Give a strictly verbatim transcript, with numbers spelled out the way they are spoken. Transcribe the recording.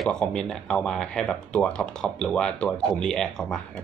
กว่าคอมเมนต์เอามาแค่แบบตัว top top หรือว่าตัวผม react ออกมา